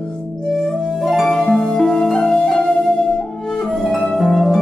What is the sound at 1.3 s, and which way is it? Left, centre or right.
Harp, centre.